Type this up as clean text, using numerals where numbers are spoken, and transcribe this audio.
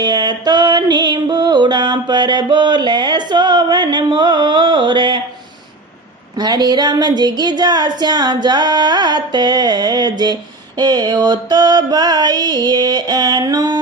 तो नींबूड़ा पर बोले सोवन मोर। हरि राम जिगी जास्या जात जे ए ओ तो भाई ए एनु।